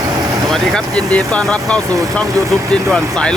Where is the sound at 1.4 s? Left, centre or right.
Centre.